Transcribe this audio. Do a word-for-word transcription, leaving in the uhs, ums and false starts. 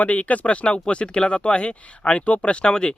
मध्ये एकच प्रश्न उपस्थित केला जातो आहे आणि तो प्रश्नामध्ये.